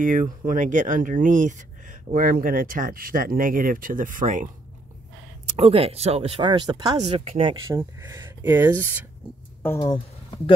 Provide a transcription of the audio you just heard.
You when I get underneath where I'm going to attach that negative to the frame. Okay, so as far as the positive connection is